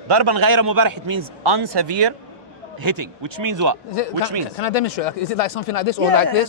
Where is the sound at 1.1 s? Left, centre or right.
Right.